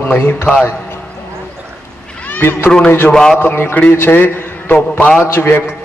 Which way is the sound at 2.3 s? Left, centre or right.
Left.